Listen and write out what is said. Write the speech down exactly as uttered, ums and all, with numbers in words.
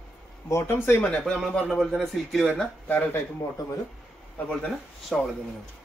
Bottom same തന്നെ. അപ്പോൾ നമ്മൾ പറഞ്ഞ പോലെ തന്നെ സിൽക്കിൽ വരുന്ന parallel type bottom വരും. അതുപോലെ തന്നെ ഷോൾ ഇതിങ്ങനെ വരും.